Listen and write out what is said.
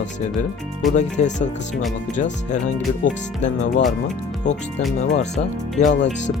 Tavsiye ederim. Buradaki tesisat kısmına bakacağız. Herhangi bir oksitlenme var mı? Oksitlenme varsa yağlayıcı.